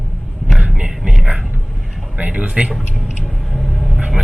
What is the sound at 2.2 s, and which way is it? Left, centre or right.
Speech, right.